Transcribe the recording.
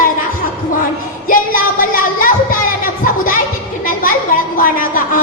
ஆக்குவான். எல்லாம் வல்ல அல்லாஹ் தஆலா நம் சமுதாயத்திற்கு நல்வாழ்வு வழங்குவானாக.